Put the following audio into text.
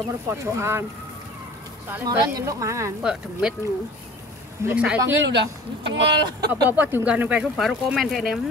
Nomor pojokan. Soalnya Malah nyeluk mangan. Koyo demit ngono. Belum dipanggil udah cengol. Apa-apa diunggah ning Facebook baru komen dekne.